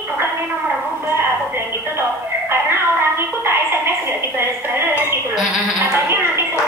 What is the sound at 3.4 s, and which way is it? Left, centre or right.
Music, right.